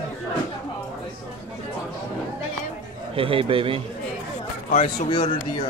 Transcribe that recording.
Hey, hey, baby. All right, so we ordered the